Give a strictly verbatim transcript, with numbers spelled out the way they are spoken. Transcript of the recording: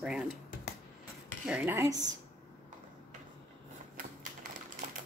Brand. Very nice.